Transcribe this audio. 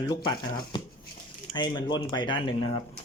ลูกปัดนะครับ ให้มันล่นไปด้านหนึ่งนะครับ